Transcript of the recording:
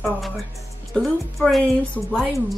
Are blue frames, white